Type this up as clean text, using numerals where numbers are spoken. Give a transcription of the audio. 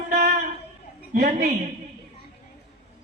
यांनी.